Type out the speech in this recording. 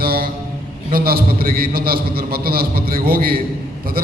ಇನ್ನೊಂದು ಆಸ್ಪತ್ರೆಗೆ, ಇನ್ನೊಂದು ಆಸ್ಪತ್ರೆ, ಮತ್ತೊಂದು ಆಸ್ಪತ್ರೆಗೆ ಹೋಗಿ. ತದ.